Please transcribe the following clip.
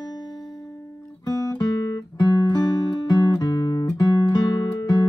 (no speech)